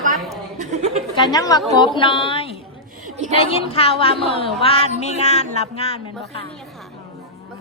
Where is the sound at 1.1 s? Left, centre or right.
Centre.